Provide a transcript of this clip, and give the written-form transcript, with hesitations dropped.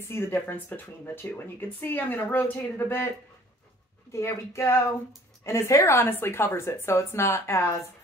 See the difference between the two. And you can see I'm going to rotate it a bit. There we go. And his hair honestly covers it, so it's not as